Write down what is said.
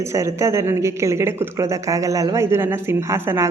ಕೆಲಸ ಇರುತ್ತೆ, ಆದರೆ ನನಗೆ ಕೆಳಗಡೆ ಕುತ್ಕೊಳ್ಳೋದಕ್ಕಾಗಲ್ಲ ಅಲ್ವಾ. ಇದು ನನ್ನ ಸಿಂಹಾಸನ.